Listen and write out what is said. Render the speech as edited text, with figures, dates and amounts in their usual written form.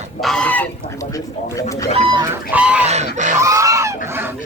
বাংলাদেশের সাংবাদিক অনলাইনে।